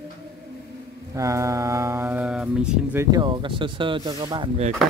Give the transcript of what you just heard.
Mình xin giới thiệu các sơ sơ cho các bạn về các.